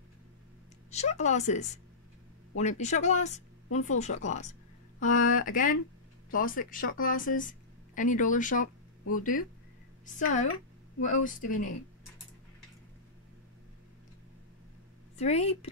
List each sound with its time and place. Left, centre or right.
0.9 s a woman's voice: left
15.1 s a woman's voice: left